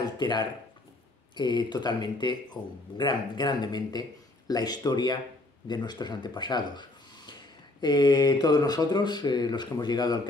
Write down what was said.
Alterar totalmente o grandemente la historia de nuestros antepasados. Todos nosotros, los que hemos llegado al